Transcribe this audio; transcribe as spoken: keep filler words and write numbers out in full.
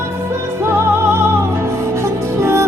없어서 한참.